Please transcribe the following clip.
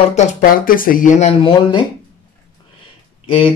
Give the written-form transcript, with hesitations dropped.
Cuartas partes se llena el molde.